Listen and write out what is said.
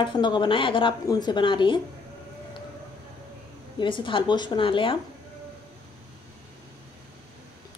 8 फंदों का बनाएं अगर आप ऊन से बना रही हैं। ये वैसे थालपोश बना लें आप।